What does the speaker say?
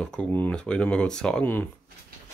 Noch gucken, das wollte ich noch mal kurz sagen.